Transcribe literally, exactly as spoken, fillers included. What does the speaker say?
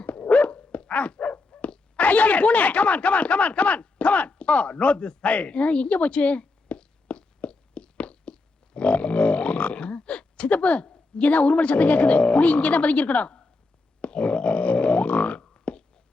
ஐயோ, அந்த பூனை! Come on, come on, come on, come on, come on. Oh, no this side. ஆ, எங்க போச்சு? ஆ, சித்தப்பு, இங்கதான் உருமல் சத்தம் கேக்குது. புலி இங்கதான் பதுங்கி இருக்கணும்.